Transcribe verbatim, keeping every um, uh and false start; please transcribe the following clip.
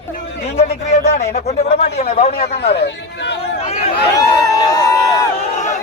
நீங்கள் நிக்கிறீர்கள் தானே, என்ன கொண்டு விட மாட்டீங்க வவுனியா.